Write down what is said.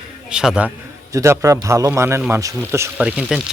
সাদা। যদি আপনারা ভালো মানের মানসম্মত সুপারি কিনতেন।